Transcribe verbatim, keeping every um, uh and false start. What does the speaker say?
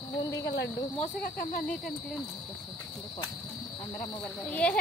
बूंदी का लड्डू। मौसी का camera neat and clean है, देखो मेरा मोबाइल। ये है।